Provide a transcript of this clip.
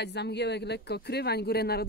Za mgiełek lekko Krywań, Górę Narodową.